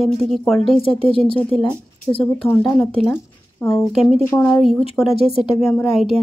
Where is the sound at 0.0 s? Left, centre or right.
Centre.